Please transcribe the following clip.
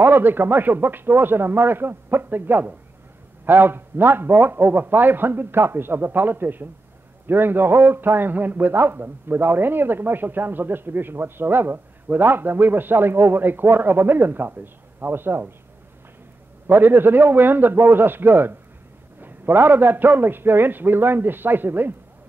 All of the commercial bookstores in America put together have not bought over 500 copies of The Politician during the whole time when, without them, without any of the commercial channels of distribution whatsoever, without them, we were selling over 250,000 copies ourselves. But it is an ill wind that blows us good. For out of that total experience, we learned decisively.